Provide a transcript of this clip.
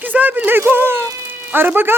Güzel bir Lego. Araba.